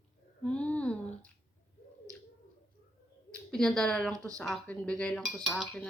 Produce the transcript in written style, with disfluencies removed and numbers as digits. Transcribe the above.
Pinadala lang to sa akin. Bigay lang to sa akin.